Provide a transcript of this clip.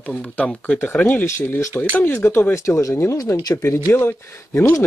там какое-то хранилище или что. И там есть готовые стеллажи. Не нужно ничего переделывать, не нужно.